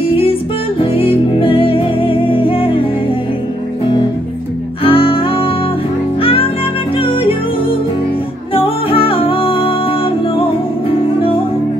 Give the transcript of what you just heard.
Please believe me. I'll never do you no harm, no, no.